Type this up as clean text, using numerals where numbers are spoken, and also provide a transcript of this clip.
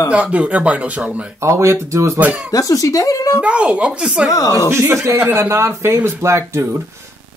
No, dude, everybody knows Charlamagne. All we have to do is like... That's who she dated, though? No, I'm just saying. No. She's dating a non-famous black dude.